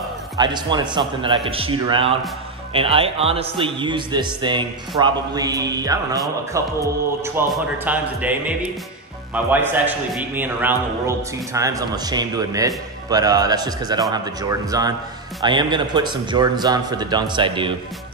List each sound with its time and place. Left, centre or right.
0.4 s a man's voice: centre